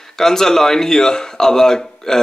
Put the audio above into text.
Ganz allein hier, aber